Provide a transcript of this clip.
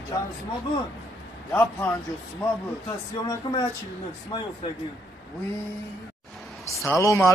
Чанд сума буд? Я 50 сума буд. Тасиёнакам я 49 сума ёфтагим. Салом.